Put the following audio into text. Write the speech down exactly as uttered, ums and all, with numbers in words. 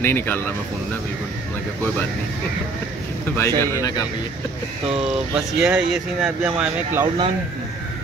नहीं निकाल रहा मैं फ़ोन ना बिल्कुल, मैं कहा कोई बात नहीं, भाई कर लेना काफ़ी है। तो बस ये है, ये सीन है। अभी हम आए हैं क्लाउड नाइन।